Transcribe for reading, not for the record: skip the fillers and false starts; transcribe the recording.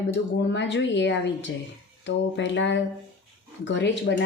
બધું ગુણમાં જોઈએ આવી જ જાય. તો પહેલાં ઘરે જ.